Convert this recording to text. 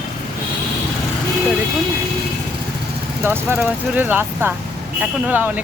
তো দেখুন 10-12 বছরের রাস্তা, এখন ওরা অনেক।